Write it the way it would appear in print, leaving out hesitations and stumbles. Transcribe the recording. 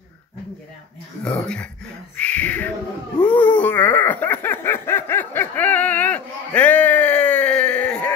I can get out now. Okay. Yes. Hey!